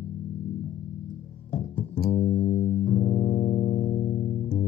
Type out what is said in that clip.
(no speech)